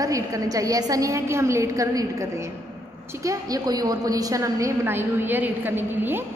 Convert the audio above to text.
Read करना चाहिए। ऐसा नहीं है कि हम लेट कर रीड कर रहे हैं, ठीक है। ये कोई और पोजीशन हमने बनाई हुई है रीड करने के लिए।